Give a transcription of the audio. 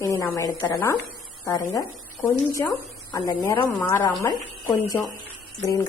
இனி நாம் எடுத்துடலாம். பாருங்க, கொஞ்சம் அந்த நிறம் மாறாமல் கொஞ்சம் கிரீன்.